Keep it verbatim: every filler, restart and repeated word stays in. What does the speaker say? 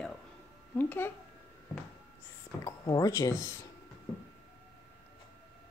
Okay. It's gorgeous.